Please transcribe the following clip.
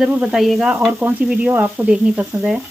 ज़रूर बताइएगा और कौन सी वीडियो आपको देखनी पसंद है।